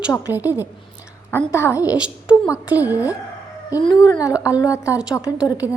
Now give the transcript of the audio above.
Chocolate ಇದೆ. ಅಂತಹ ಎಷ್ಟು ಮಕ್ಕಳಿಗೆ 246 ಚಾಕ್ಲೇಟ್ ದೊರಕಿದೆ?